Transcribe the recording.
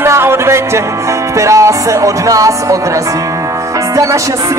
Na odvetě, která se od nás odrazí. Zda naše